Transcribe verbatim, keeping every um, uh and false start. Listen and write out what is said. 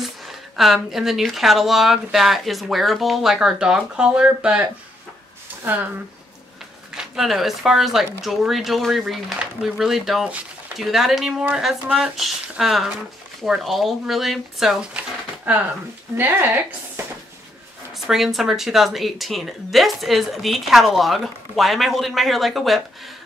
Um, in the new catalog that is wearable, like our dog collar, but um, I don't know, as far as like jewelry, jewelry, we, we really don't do that anymore as much, um, or at all really. So um, next, spring and summer two thousand eighteen. This is the catalog. Why am I holding my hair like a whip?